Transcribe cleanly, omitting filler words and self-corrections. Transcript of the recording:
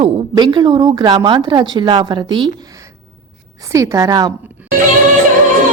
ಬೆಂಗಳೂರು ಗ್ರಾಮಾಂತರ ಜಿಲ್ಲಾ ವರದಿ ಸೀತಾರಾಮ್.